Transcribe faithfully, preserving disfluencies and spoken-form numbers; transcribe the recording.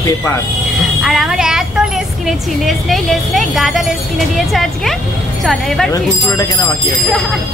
Paper. আর আমার এত less কিনেছি, লেস নেই লেস নেই, গাদা লেস কিনে দিয়েছে আজকে। চলো এবার কুরকুরেটা কেনা বাকি আছে।